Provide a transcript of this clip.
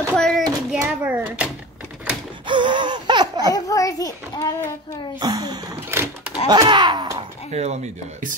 Put her together. I put her. Here, let me do it.